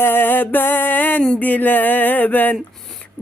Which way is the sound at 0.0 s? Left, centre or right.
Left.